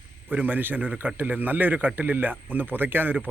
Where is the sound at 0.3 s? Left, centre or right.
Right.